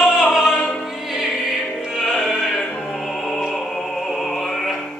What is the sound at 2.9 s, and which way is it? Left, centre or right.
Opera, centre.